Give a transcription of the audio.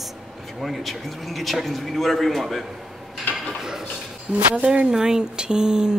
If you want to get chickens, we can get chickens. We can do whatever you want, babe. Another 19.